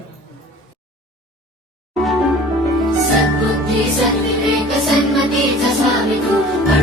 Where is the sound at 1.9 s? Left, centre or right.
Centre.